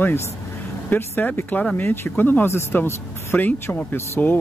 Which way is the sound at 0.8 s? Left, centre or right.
Left.